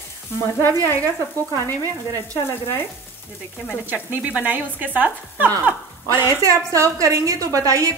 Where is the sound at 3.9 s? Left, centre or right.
Centre.